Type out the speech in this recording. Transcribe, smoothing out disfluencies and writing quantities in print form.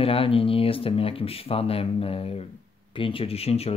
Generalnie nie jestem jakimś fanem 5-10